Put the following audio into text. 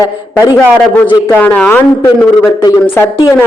பரிகார பூஜைக்கான ஆண் பெண் உருவத்தையும் சத்திய.